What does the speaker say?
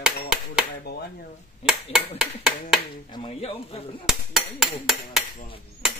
Udah kayak bawaannya, Pak. Iya. Emang iya Om, iya benar. Iya. Halus banget.